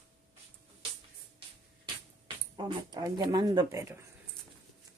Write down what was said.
Oh, me estaban llamando, pero.